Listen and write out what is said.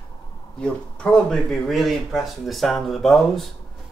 You'll probably be really impressed with the sound of the Bose.